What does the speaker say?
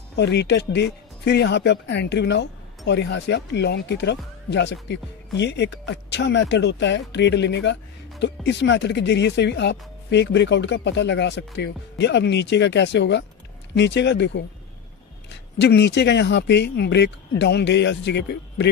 और रीटेस्ट दे, फिर यहाँ पे आप एंट्री बनाओ और यहाँ से आप लॉन्ग की तरफ जा सकते हो। ये एक अच्छा मेथड होता है ट्रेड लेने का। तो इस मेथड के जरिए से भी आप फेक ब्रेकआउट का पता लगा सकते हो। ये अब नीचे का कैसे होगा, नीचे का देखो, जब नीचे का यहाँ पे ब्रेक डाउन दे या इस जगह पे ब्रेक।